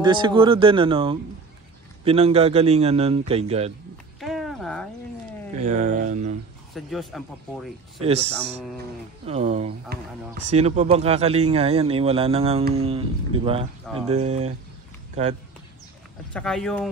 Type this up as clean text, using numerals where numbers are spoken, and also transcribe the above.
Hindi, siguro din ano, pinanggagalingan nun kay God. Kaya nga, yun eh. Kaya ano, Sa Diyos ang papuri. Sa Diyos ang ano. Sino pa bang kakalinga yan? Eh, wala na ngang, di ba? Oo. Hindi, kahit At saka yung